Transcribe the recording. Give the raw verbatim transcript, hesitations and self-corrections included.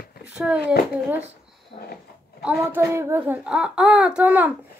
Şöyle yapıyoruz. Ama tabii bakın. Aa, aa tamam.